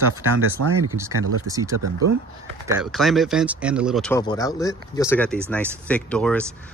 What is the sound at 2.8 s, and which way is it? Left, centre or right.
Speech, centre.